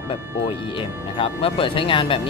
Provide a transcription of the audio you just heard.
แบบ OEM นะครับ เมื่อเปิดใช้งานแบบ